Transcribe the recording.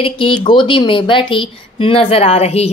की गोदी में बैठी नजर आ रही।